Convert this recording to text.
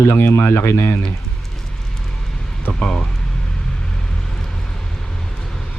Lang yung malaki na yan eh. Ito pa oh.